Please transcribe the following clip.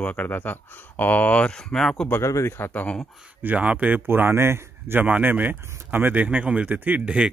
हुआ करता था। और मैं आपको बगल में दिखाता हूँ जहाँ पे पुराने ज़माने में हमें देखने को मिलती थी ढेक।